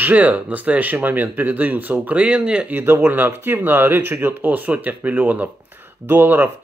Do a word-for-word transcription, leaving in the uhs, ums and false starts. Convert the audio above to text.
Уже в настоящий момент передаются Украине и довольно активно. Речь идет о сотнях миллионов долларов.